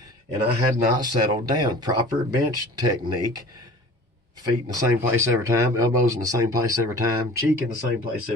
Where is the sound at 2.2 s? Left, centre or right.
Right.